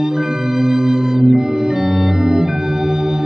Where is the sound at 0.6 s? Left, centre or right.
Centre.